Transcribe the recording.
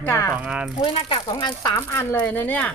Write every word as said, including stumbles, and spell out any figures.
กาก สองอัน อุ้ยหน้ากากสองอันสามอันเลยนะเนี่ย